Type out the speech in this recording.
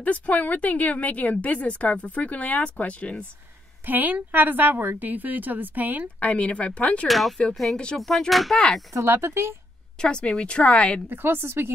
At this point, we're thinking of making a business card for frequently asked questions. Pain? How does that work? Do you feel each other's pain? I mean, if I punch her, I'll feel pain because she'll punch right back. Telepathy? Trust me, we tried. The closest we can